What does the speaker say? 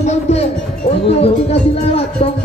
Pengunjung untuk dikasih lewat.